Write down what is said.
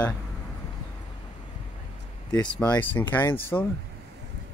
Diss Mason Council.